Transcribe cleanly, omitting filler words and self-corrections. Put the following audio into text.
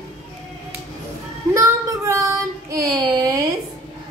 Number 1 is.